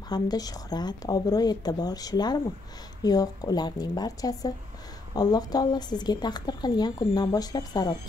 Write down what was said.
Hamda shuhrat, obro'-e'tibor shularmi? Yo'q, ularning barchasi Alloh taolo sizga taqdir qilgan kundan boshlab sarobga.